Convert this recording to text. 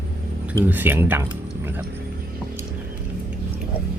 ชื่อเสียงดังนะครับ